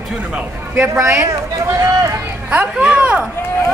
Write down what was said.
Tuna melt. We have Brian. Oh, cool.